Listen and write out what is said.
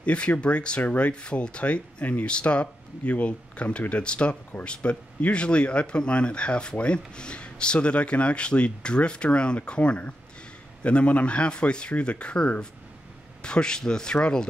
If your brakes are right full tight and you stop, you will come to a dead stop, of course. But usually I put mine at halfway so that I can actually drift around a corner. And then when I'm halfway through the curve, push the throttle